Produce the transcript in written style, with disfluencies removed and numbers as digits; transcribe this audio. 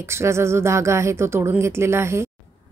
एक्स्ट्राचा जो धागा आहे तो तोडून घेतलेला आहे.